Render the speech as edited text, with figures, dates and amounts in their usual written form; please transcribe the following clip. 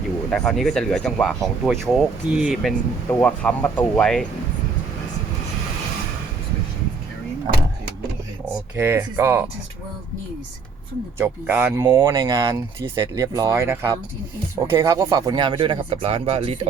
อยู่ แต่คราวนี้ก็จะเหลือจังหวะของตัวโช้คที่เป็นตัวค้ำประตูไว้ โอเค ก็ จบการโม้ในงานที่เสร็จเรียบร้อยนะครับ โอเคครับ ก็ฝากผลงานไปด้วยนะครับ กับร้านว่า Lit.